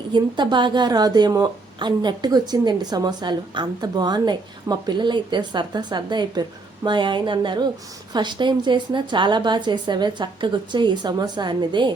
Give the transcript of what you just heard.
ఇంత బాగా రాదేమో అన్నట్టుగా వచ్చిందండి సమోసాలు, అంత బాగున్నాయి. మా పిల్లలైతే సరదా సరదా అయిపోయారు. మా ఆయన అన్నారు, ఫస్ట్ టైం చేసినా చాలా బాగా చేసావే, చక్కగా వచ్చాయి ఈ సమోసా అనేది.